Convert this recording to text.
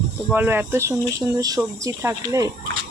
তো বলো, এত সুন্দর সুন্দর সবজি থাকলে।